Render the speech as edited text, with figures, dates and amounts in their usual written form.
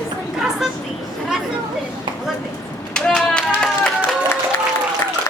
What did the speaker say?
Красоты. Красоты. Молодець. Ура!